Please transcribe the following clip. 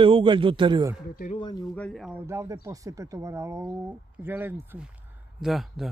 Je ugalj doterivan. Doteruvan je ugalj, a odavde posle se pretovaralo u železnicu. Da.